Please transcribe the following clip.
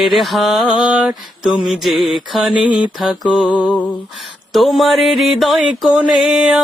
হাট, তুমি যেখানেই থাকো, তোমার হৃদয় কোণে।